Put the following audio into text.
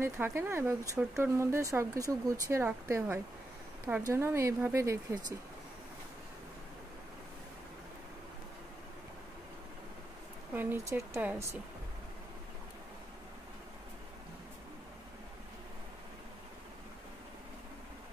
থাকে না, এবার ছোট্টর মধ্যে সব কিছু গুছিয়ে রাখতে হয়, তার জন্য আমি এভাবে রেখেছি। এবার নিচেরটা আসি।